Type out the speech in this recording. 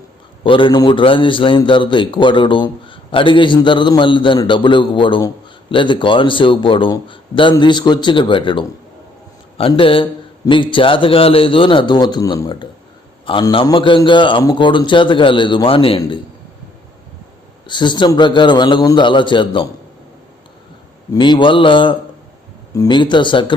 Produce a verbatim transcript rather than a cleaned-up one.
ఓ రెండు మూడు ట్రాన్సాక్షన్ అయిన తర్వాత ఎక్కువ అడగడం, అడిగేసిన తర్వాత మళ్ళీ దానికి డబ్బులు ఇవ్వకపోవడం, లేదా కాయిన్స్ ఇవ్వకపోవడం, దాన్ని తీసుకొచ్చి ఇక్కడ పెట్టడం. అంటే మీకు చేత కాలేదు అని అర్థమవుతుందన్నమాట. ఆ నమ్మకంగా అమ్ముకోవడం చేత కాలేదు, మానేయండి. సిస్టమ్ ప్రకారం ఎలాగుందో అలా చేద్దాం. మీ వల్ల మిగతా సక్రమ.